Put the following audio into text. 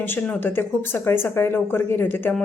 Tension नव्हतं. ते खूप सकाळी सकाळी लवकर गेले होते, त्यामुळे.